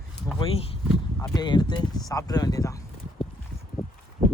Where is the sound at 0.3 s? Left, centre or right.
Centre.